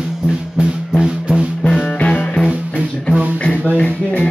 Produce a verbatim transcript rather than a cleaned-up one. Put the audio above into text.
Did you come to make it?